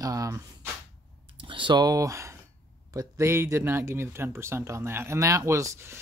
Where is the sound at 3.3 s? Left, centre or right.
Right.